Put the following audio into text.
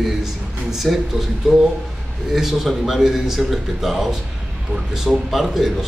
Insectos y todo esos animales deben ser respetados porque son parte de nosotros.